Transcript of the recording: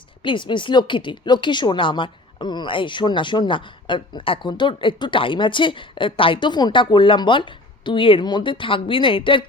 Please please, লক্ষ্মীটি, Lakshmi শোনা আমার, এই শোন না, শোন না, এখন তো একটু টাইম আছে, তাই তো ফোনটা করলাম। বল, তুই এর মধ্যে থাকবি না, এটা।